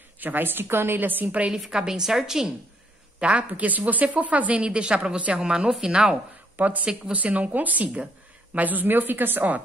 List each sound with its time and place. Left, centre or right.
0.2 s a woman's voice: right
1.5 s a woman's voice: centre
3.2 s a woman's voice: right
6.5 s speech: right